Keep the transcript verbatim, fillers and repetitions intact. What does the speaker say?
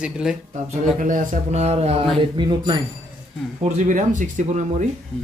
এইফালে? তাৰপিছত এইফালে আছে আপোনাৰ Redmi Note nine, four G B RAM, sixty four memory.